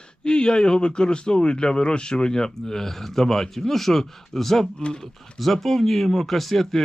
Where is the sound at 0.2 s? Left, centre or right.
Left; by 4.7 s centre.